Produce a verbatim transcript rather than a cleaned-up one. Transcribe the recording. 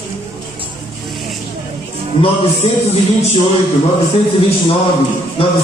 Novecentos e vinte e oito, novecentos e vinte e nove, novecentos.